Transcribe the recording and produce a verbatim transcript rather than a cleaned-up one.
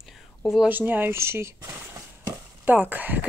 Увлажняющий. Так,